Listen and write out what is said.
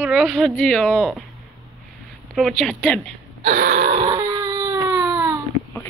Uradio? Probat ću ja tebe. Ok.